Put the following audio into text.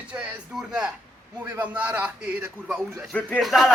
Życie jest durne. Mówię wam nara i idę kurwa umrzeć. Wypierdalaj!